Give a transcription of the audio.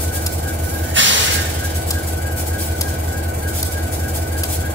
(no speech)